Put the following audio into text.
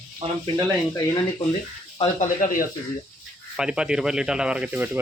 మనం పిండలే, ఇంకా ఈయననికి ఉంది. 10 10 లీటర్లు ఇవ్వచ్చు ఈజీగా. 10 10 20 లీటర్ల వరకు అయితే పెట్టుకో.